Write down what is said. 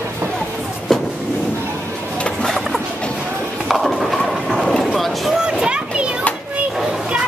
Too much. Oh, Daddy, you only got.